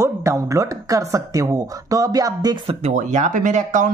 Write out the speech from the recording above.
Download कर सकते हो। तो अभी आप देख सकते हो यहाँ पे मेरे अकाउंट।